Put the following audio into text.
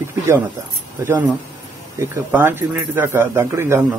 Chickpea जावन वता. ताच्यान एक 5 मिनीट ताका दांकडी घालून.